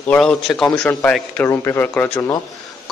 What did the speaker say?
ওরা হচ্ছে কমিশন পায় একটা রুম প্রেফার করার জন্য।